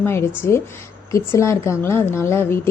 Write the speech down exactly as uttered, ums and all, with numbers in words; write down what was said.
ஆயிடுச்சு. கிட்ஸ்லாம் இருக்காங்களா, அதனால வீட்டுக்கு.